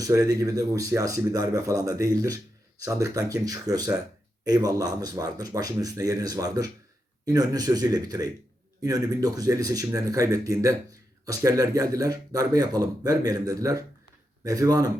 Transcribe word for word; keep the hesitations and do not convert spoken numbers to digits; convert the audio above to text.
Söylediği gibi de bu siyasi bir darbe falan da değildir. Sandıktan kim çıkıyorsa eyvallahımız vardır. Başımın üstünde yeriniz vardır. İnönü'nün sözüyle bitireyim. İnönü bin dokuz yüz elli seçimlerini kaybettiğinde askerler geldiler, darbe yapalım, vermeyelim dediler. Mevhibe Hanım,